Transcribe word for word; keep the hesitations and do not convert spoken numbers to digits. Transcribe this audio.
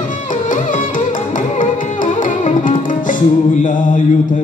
ശൂലായുധ.